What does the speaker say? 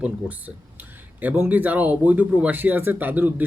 করছে। এবং কি যারা অবৈধ প্রবাসী আছে তাদের উদ্দেশ্যে।